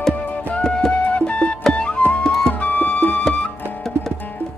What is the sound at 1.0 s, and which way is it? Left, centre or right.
Music, left.